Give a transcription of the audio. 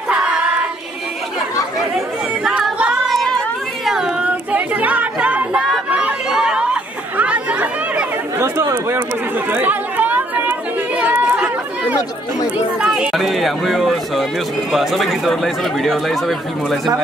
जस्तो एउटा क्वेसन सोध्छु है। अनि हाम्रो यो मेरो सबै गीतहरूलाई, सबै भिडियोहरूलाई, सबै फिल्महरूलाई चाहिँ।